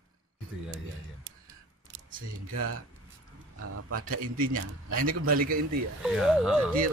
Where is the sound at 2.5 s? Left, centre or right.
Right.